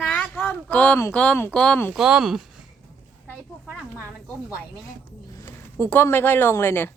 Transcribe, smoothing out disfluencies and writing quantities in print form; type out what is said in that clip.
นะก้ม ก้มก้มก้มก้ม ใส่พวกฝรั่งมามันก้มไหวไหมเนี่ย กูก้มไม่ค่อยลงเลยเนี่ย